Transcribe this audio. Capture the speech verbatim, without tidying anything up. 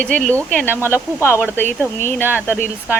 जे लुक आहे ना, मला खूप आवडतं. इथं मी ना आता रील्स काढ.